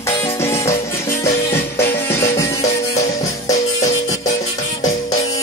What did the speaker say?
(no speech)